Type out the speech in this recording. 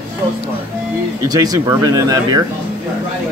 So smart. You tasting bourbon in that beer?